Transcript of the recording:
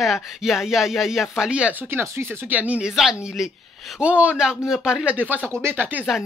Ya Fally, soki na Suisse, soki ya nini, eza annulé. Oh, na Paris La Défense akobeta te, eza.